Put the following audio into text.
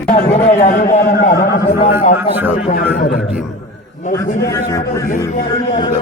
ये भाई शाहपुर लाइन की टीम इसमें पूरी।